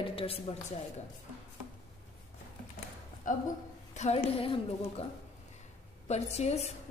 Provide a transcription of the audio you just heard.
Creditors बढ़ जाएगा। अब थर्ड है हम लोगों का परचेज।